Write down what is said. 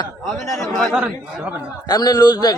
এমনি লুজ দেখ।